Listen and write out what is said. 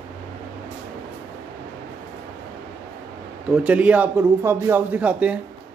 तो चलिए आपको roof of the house दिखाते हैं।